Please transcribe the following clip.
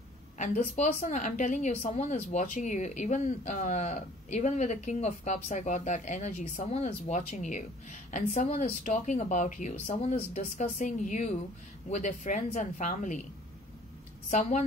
And this person, I'm telling you, someone is watching you. Even with the King of Cups, I got that energy. Someone is watching you, and someone is talking about you. Someone is discussing you with their friends and family. Someone